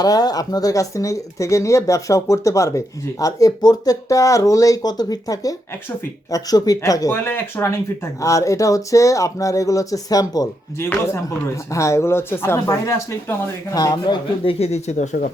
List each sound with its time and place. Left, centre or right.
0.0 s speech: left
4.1 s speech: left
7.1 s speech: left
10.8 s speech: left
12.6 s speech: left
13.7 s a man's voice: left